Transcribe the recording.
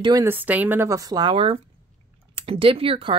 Doing the stamen of a flower, dip your card.